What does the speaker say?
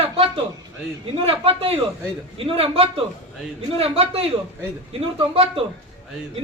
70, 275, 280, 285, 290.